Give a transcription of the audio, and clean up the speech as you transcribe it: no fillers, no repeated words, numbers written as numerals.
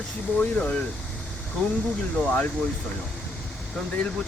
15일을 건국일로 알고 있어요. 그런데 일부